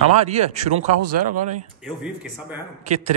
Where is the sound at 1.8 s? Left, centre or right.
Centre.